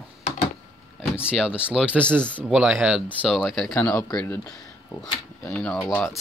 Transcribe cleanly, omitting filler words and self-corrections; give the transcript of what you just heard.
I can see how this looks. This is what I had, so like I kind of upgraded, you know, a lot.